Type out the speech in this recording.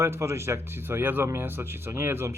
Tworzyć, jak ci, co jedzą mięso, ci, co nie jedzą.